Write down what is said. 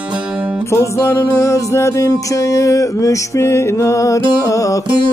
Tozlarını özledim köyüm üç pinarı.